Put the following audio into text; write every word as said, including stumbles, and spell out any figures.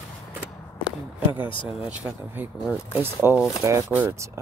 I got so much fucking paperwork. It's all backwards.